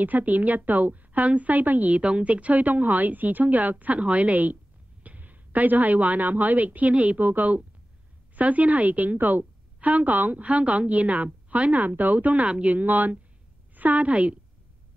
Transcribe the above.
7.1度，向西北移動，直吹東海，時速約7海里。繼續係華南海域天氣報告。首先係警告：香港、香港以南、海南島東南沿岸、沙堤。